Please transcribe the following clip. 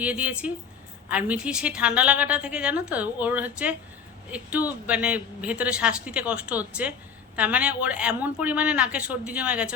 দিয়ে দিয়েছি। আর মিঠি সেই ঠান্ডা লাগাটা থেকে জানো তো ওর হচ্ছে একটু মানে ভেতরে শ্বাস নিতে কষ্ট হচ্ছে, তার মানে ওর এমন পরিমাণে নাকে সর্দি জমে গেছে।